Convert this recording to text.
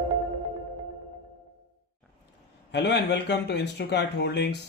Hello and welcome to Instrukart Holdings.